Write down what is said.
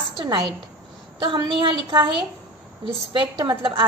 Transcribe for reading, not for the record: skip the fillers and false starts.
Night. तो हमने यहाँ लिखा है रिस्पेक्ट मतलब।